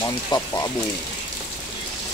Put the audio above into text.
Mantap Pak Abu.